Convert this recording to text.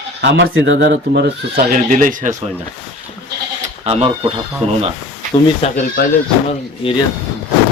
আমার চিন্তাধারা, তোমার চাকরি দিলেই শেষ হয় না। আমার কথা শোনো না, তুমি চাকরি পাইলে তোমার এরিয়া।